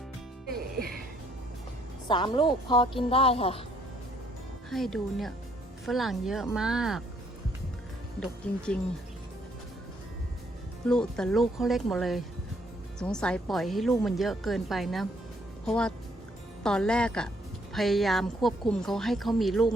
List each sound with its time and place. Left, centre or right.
2.0 s a woman's voice: centre
4.7 s speech: centre
8.2 s speech: centre
10.8 s speech: centre